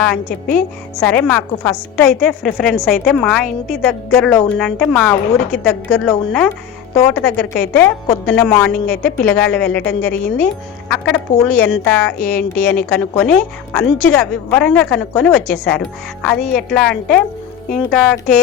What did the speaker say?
అని చెప్పి సరే మాకు ఫస్ట్ అయితే ప్రిఫరెన్స్ అయితే మా ఇంటి దగ్గరలో ఉన్న, అంటే మా ఊరికి దగ్గరలో ఉన్న తోట దగ్గరికి అయితే పొద్దున్న మార్నింగ్ అయితే పిల్లగాళ్ళు వెళ్ళటం జరిగింది. అక్కడ పూలు ఎంత ఏంటి అని కనుక్కొని మంచిగా వివరంగా కనుక్కొని వచ్చేసారు. అది ఎట్లా అంటే ఇంకా.